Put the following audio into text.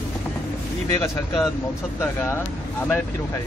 이 배가 잠깐 멈췄다가 아말피로 갈.